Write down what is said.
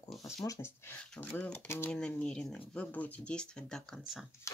Возможность вы не намерены. Вы будете действовать до конца.